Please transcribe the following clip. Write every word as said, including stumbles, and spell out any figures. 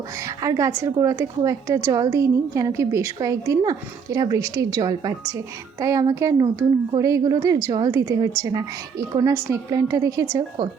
আর গাছের গোড়াতে খুব একটা জল দিইনি, কেন কি বেশ কয়েকদিন না এরা বৃষ্টির জল পাচ্ছে, তাই আমাকে আর নতুন করে এগুলোতে জল দিতে হচ্ছে না। এই কোনার স্নেক প্ল্যান্টটা দেখেছো কত?